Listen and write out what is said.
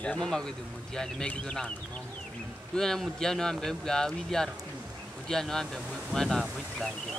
Nĩmo makwĩthĩwa mũtiani mekĩthw'e na andũ nomo. Yu ene mũtiani wa mbee mbua wili ata? Mũtiani wa mbee mwendaa mũitilangĩla.